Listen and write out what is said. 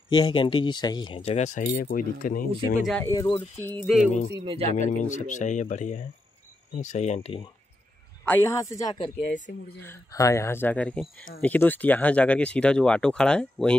ये है कि आंटी जी सही है, जगह सही है, कोई दिक्कत नहीं। उसी पे जा, ये रोड सीधे उसी में जा जमीन सब सही है, बढ़िया है। नहीं सही है आंटी जी। और यहाँ से जा करके ऐसे मुड़ जाएगा। हाँ, यहाँ से जा करके। देखिए दोस्त, यहाँ से जा करके सीधा जो ऑटो खड़ा है वहीं।